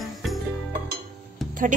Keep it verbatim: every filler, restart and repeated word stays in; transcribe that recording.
Thirty.